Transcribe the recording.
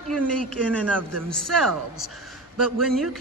Unique in and of themselves, but when you